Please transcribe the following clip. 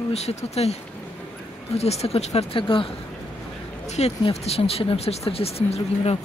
Były się tutaj 24 kwietnia w 1742 roku.